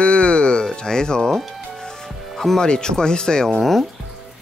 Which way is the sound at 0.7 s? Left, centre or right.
Left.